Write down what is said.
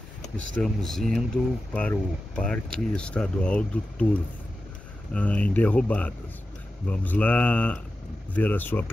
Estamos indo para o Parque Estadual do Turvo, em Derrubadas. Vamos lá ver a sua